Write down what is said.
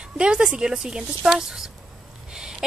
Debes de seguir los siguientes pasos.